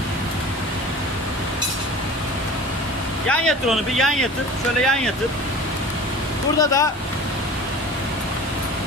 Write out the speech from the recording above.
Yan yatır onu, bir yan yatır. Şöyle yan yatır. Burada da.